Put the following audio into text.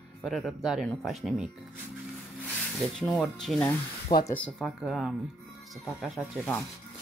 Fără răbdare nu faci nimic. Deci nu oricine poate să facă așa ceva.